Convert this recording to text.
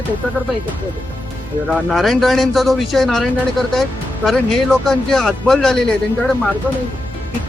त्याच्याकरता एकत्र येतो. नारायण राणेंचा जो विषय नारायण राणे करतायत, कारण हे लोकांचे हातबल झालेले आहे, त्यांच्याकडे मार्ग नाही.